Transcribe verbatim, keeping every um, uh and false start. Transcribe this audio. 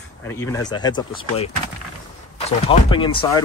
And it even has a heads-up display. So hopping inside.